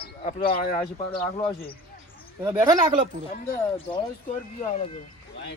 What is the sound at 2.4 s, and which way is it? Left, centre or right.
Speech, centre.